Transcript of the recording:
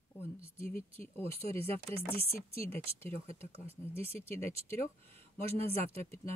Он с 9, о, сори, завтра с 10 до 4, это классно. С 10 до 4 можно завтра 15.